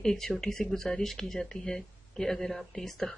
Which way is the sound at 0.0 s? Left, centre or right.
Centre.